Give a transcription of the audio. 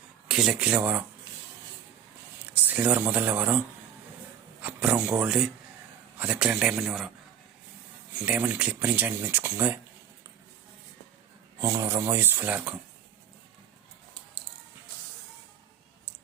கீழே கீழே வரும். சில்வர் முதல்ல வரும், அப்புறம் கோல்டு, அதுக்கெல்லாம் டைமண்ட் வரும். டைமண்ட் கிளிக் பண்ணி ஜாயின் பண்ணி வச்சுக்கோங்க, உங்களுக்கு ரொம்ப யூஸ்ஃபுல்லாக இருக்கும்.